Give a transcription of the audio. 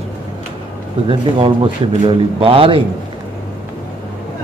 Presenting almost similarly, barring.